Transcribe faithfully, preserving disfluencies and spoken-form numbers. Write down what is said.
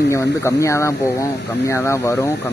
இங்கே வந்து கம்மியாக தான் போகும், கம்மியாக தான் வரும்.